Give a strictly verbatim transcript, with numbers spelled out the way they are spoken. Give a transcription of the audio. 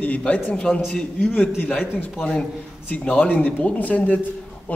Die Weizenpflanze über die Leitungsbahnen Signale in den Boden sendet.